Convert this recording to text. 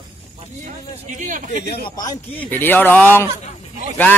Ngapain Ki? Video dong.